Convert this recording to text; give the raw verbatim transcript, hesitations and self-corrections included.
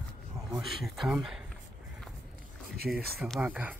O, właśnie tam, gdzie jest ta waga.